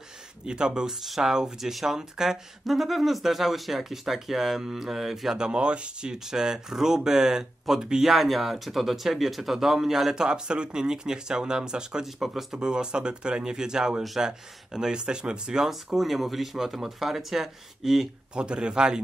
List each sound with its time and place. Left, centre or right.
0.5 s speech: centre
1.0 s speech: centre
5.4 s speech: centre
12.5 s speech: centre
15.7 s speech: centre
18.3 s speech: centre